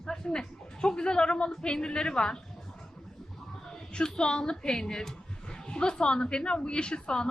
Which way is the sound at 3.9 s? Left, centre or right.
Left.